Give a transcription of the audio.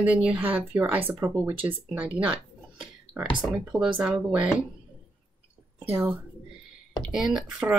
And then you have your isopropyl, which is 99. All right, so let me pull those out of the way. Now, in front